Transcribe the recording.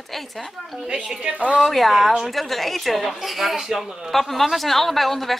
Het eten, hè? Oh ja, we moeten ook nog eten. Waar is die andere? Papa en mama zijn allebei onderweg.